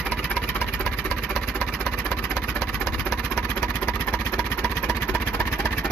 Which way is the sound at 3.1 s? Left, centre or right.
Centre.